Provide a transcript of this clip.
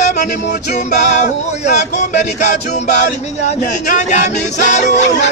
Ni mchumba huyo, na kumbe ni kachumbari, minyanya misaru.